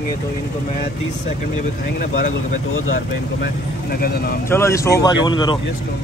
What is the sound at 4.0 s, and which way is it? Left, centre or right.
Speech, left.